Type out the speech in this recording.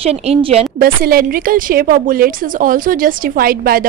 engine. The cylindrical shape of bullets is also justified by the